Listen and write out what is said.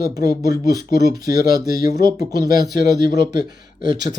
Про боротьбу з корупцією Ради Європи, Конвенції Ради Європи.